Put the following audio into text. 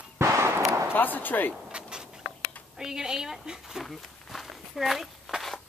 Concentrate. Are you gonna aim it? Mm-hmm. You ready?